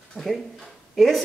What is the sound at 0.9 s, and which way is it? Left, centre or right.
Speech, centre.